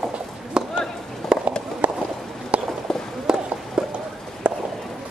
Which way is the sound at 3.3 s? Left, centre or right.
Centre.